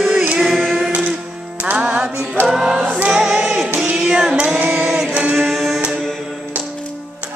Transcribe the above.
You. Happy birthday, dear Meg.